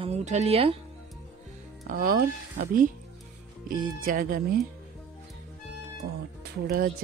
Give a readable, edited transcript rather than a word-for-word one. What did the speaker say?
हम उठा लिया और अभी इस जगह में और थोड़ा।